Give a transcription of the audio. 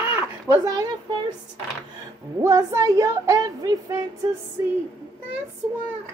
Was I your first? Was I your every fantasy? That's why.